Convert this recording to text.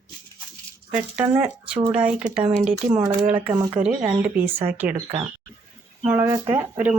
പെട്ടെന്ന് ചൂടായി കിട്ടാൻ വേണ്ടിയിട്ട് മുളകുകളൊക്കെ നമുക്കൊരു 2 പീസാക്കി എടുക്കാം. മുളകൊക്കെ ഒരു